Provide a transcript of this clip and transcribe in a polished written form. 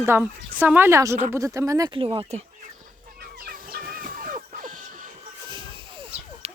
Дам. Сама ляжу, да будете мене клювати.